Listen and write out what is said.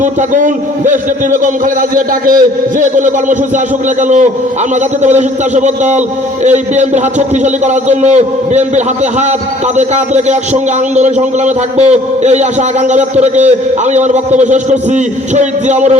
থাকুন। দেশ নেত্রী বেগম খালেদা জিয়ার ডাকে যে কোনো কর্মসূচি আসুক না কেন, আমরা জাতীয়তাবাদী স্বেচ্ছাসেবক দল এই বিএনপির হাত শক্তিশালী করার জন্য বিএনপির হাতে হাত কাঁধে কাঁধ রেখে একসঙ্গে আন্দোলন সংগ্রামে থাকবো, এই আশা আকাঙ্ক্ষা ব্যক্ত রেখে আমি আমার বক্তব্য শেষ করছি। শহীদ জিয়া অমর।